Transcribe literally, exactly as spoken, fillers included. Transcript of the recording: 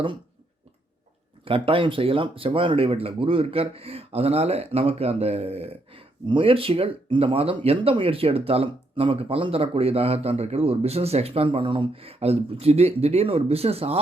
கட்டாயம் செய்யலாம். செவ்வாயினுடைய வீட்டில் குரு இருக்கார். அதனால் நமக்கு அந்த முயற்சிகள் இந்த மாதம் எந்த முயற்சி எடுத்தாலும் நமக்கு பலன் தரக்கூடியதாகத்தான் இருக்கிறது. ஒரு பிஸ்னஸ் எக்ஸ்பேண்ட் பண்ணணும், அது திடீர் திடீர்னு ஒரு பிஸ்னஸ்.